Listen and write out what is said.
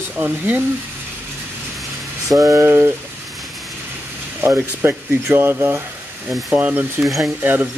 On him, so I'd expect the driver and fireman to hang out of